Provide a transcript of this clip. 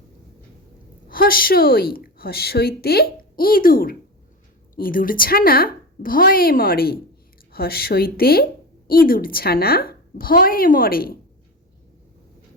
হস্যই, হস্যইতে ইঁদুর, ইঁদুর ছানা ভয়ে মরে। হস্যইতে ইঁদুর ছানা ভয়ে মরে।